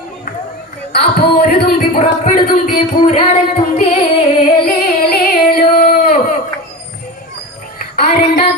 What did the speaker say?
ആ പോരു തുമ്പി പുറപ്പെടു തുമ്പി പൂരാടൻ തുമ്പിയേലേലേലോ. ആ രണ്ടാം.